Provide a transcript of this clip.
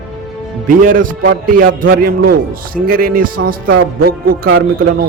BRS party ఆధ్వర్యంలో సింగరేణి సంస్థ బొగ్గు కార్మికులను